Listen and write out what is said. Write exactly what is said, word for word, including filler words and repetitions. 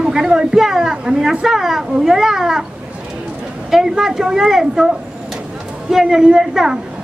Mujer golpeada, amenazada o violada, el macho violento tiene libertad.